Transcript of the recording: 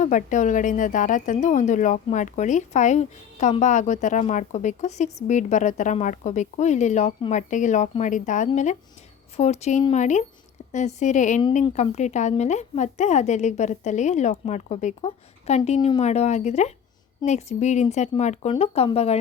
ಬಟ್ಟೆ ಒಳಗಡೆಯಿಂದ ದಾರ ತಂದು ಒಂದು ಲಾಕ್ ಮಾಡ್ಕೊಳ್ಳಿ. 5 ಕಂಬ ಆಗೋ ಥರ ಮಾಡ್ಕೋಬೇಕು, 6 ಬೀಡ್ ಬರೋ ಥರ ಮಾಡ್ಕೋಬೇಕು. ಇಲ್ಲಿ ಲಾಕ್ ಬಟ್ಟೆಗೆ ಲಾಕ್ ಮಾಡಿದ್ದಾದಮೇಲೆ 4 ಚೈನ್ ಮಾಡಿ ಸೀರೆ ಎಂಡಿಂಗ್ ಕಂಪ್ಲೀಟ್ ಆದಮೇಲೆ ಮತ್ತೆ ಅದು ಎಲ್ಲಿಗೆ ಬರುತ್ತೆ ಅಲ್ಲಿಗೆ ಲಾಕ್ ಮಾಡ್ಕೋಬೇಕು. ಕಂಟಿನ್ಯೂ ಮಾಡೋ ಹಾಗಿದ್ರೆ next bead insert ಮಾಡಿಕೊಂಡು ಕಂಬಗಳನ್ನ.